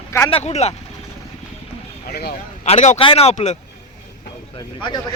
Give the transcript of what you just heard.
कांदा कुठला? आडगाव. काय नाव आपलं?